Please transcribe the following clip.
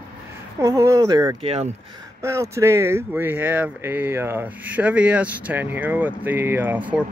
Well, hello there again. Well, today we have a Chevy S10 here with the